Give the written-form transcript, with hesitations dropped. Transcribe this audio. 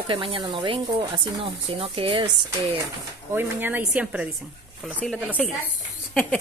Que mañana no vengo, así no, sino que es hoy, mañana y siempre, dicen, por los siglos de los siglos.